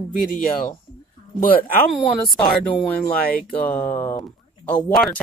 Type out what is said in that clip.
Video, but I'm going to start doing like a water.